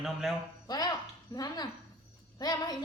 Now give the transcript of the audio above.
นมแล้ว พอแล้วมาทำน่ะ พอแล้วมาให้